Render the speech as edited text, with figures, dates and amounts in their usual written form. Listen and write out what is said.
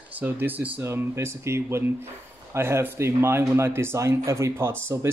So this is basically when I have the in mind when I design every part. So